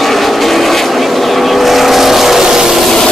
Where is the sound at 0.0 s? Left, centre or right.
Centre.